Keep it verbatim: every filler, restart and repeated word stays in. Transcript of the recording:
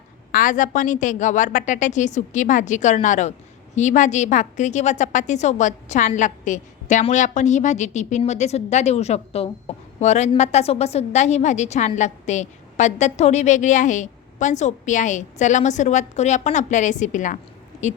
आज आपण इथे गवार बटाट्याची सुकी भाजी करणार आहोत. ही भाजी भाकरी किंवा चपातीसोबत छान लागते, त्यामुळे आपण ही भाजी टिफिनमध्ये सुद्धा देऊ शकतो. वरण भातासोबत सुद्धा ही भाजी छान लागते. पद्धत थोडी वेगळी आहे पण सोपी आहे. चला मग सुरुवात करूया आपण आपल्या रेसिपीला.